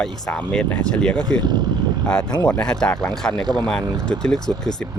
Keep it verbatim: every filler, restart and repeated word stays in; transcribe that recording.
อีก สาม เมตรนะฮะเฉลี่ยก็คือ อาทั้งหมดนะฮะจากหลังคันเนี่ยก็ประมาณจุดที่ลึกสุดคือ สิบ